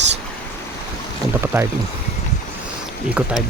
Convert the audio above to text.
Punta pa tayo dun. Ikot tayo.